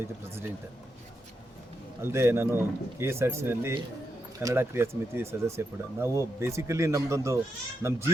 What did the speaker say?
President. ಅಲ್ಲದೆ ನಾನು ಕೆಎಸ್ಆರ್ಟಿಸಿನಲ್ಲಿ ಕನ್ನಡ ಕ್ರಿಯಾ ಸಮಿತಿ ಸದಸ್ಯ ಕೂಡ. ನಾವು ಬೇಸಿಕಲಿ ನಮ್ಮದೊಂದು ನಮ್ಮ.